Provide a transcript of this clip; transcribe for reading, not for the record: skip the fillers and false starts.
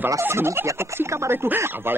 Sníh jako při kabaretu a.